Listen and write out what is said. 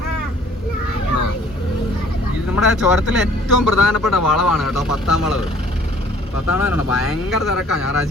ഇത് നമ്മുടെ ചുരത്തിലെ ഏറ്റവും പ്രധാനപ്പെട്ട വളവാണ് കേട്ടോ, 10-ാം വളവ്. 10-ാം വളവാണ്, ഭയങ്കര തിരക്കാണ് ഞായറാഴ്ച.